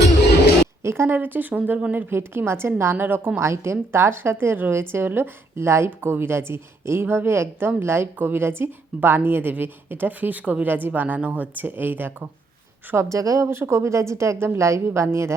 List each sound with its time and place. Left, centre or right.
0.8 s a woman's voice: right
2.1 s a woman's voice: right
12.9 s a woman's voice: right